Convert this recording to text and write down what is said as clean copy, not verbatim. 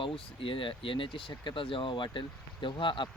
पाऊस येण्याची शक्यता जेव्हा वाटेल तेव्हा.